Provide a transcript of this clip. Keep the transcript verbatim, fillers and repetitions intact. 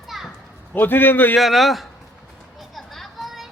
어떻게 된 거야, 이하나? 내가 마법의.